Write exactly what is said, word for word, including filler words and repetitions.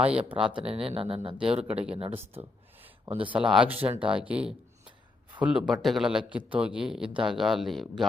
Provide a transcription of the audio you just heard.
ತಾಯಿಯ ಪ್ರಾರ್ಥನೆಯೇ ನನ್ನನ್ನು ದೇವ್ರ ಕಡೆಗೆ ನಡೆಸ್ತು. ಒಂದು ಸಲ ಆಕ್ಸಿಡೆಂಟ್ ಆಗಿ ಫುಲ್ ಬಟ್ಟೆಗಳೆಲ್ಲ ಕಿತ್ತೋಗಿ ಇದ್ದಾಗ ಅಲ್ಲಿ.